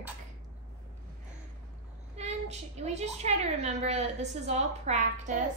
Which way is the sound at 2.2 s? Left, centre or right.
Right.